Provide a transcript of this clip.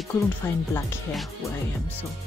Couldn't find black hair where I am, so.